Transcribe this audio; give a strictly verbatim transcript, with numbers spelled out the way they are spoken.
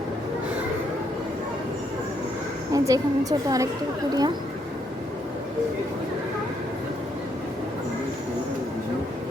এই যেখানে ছোট আরেকটা অ্যাকোয়ারিয়াম।